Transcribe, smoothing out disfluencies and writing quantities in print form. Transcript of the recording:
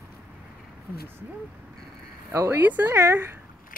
Can you see him? Oh, he's there.